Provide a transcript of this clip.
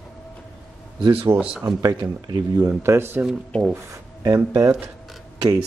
This was unpacking, review and testing of Enpet K7.